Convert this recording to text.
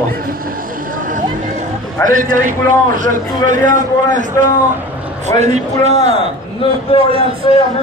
Allez Thierry Coulange, tout va bien pour l'instant. Freddy Poulain ne peut rien faire.